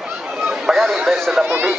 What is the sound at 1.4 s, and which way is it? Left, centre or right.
Speech, right.